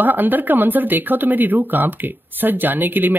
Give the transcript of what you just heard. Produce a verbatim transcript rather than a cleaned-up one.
वहाँ अंदर का मंजर देखा तो मेरी रूह कांप गई। सच जानने के लिए मैं।